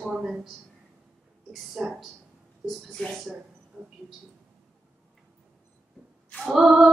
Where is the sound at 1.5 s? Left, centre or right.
Centre.